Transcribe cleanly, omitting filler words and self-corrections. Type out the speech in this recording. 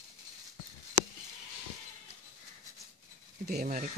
இதே மாதிரி.